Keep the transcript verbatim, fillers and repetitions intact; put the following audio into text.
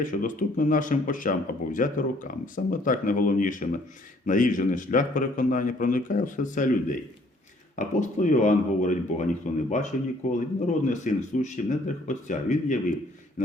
Що доступне нашим очам або взяте руками. Саме так найголовніше наїжджений шлях переконання проникає в серця людей. Апостол Іоанн говорить: Бога ніхто не бачив ніколи, єдинородний син, сущий в нетрях Отця, він явив.